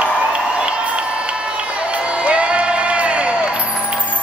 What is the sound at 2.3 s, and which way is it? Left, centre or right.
Crowd, right.